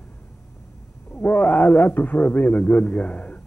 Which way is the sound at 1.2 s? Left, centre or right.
Left.